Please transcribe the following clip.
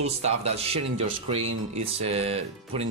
Stuff that sharing your screen is putting